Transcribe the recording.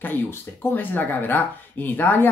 Cajuste, come se la caverà in Italia?